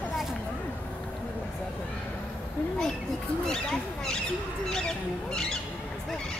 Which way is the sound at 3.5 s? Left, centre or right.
Centre.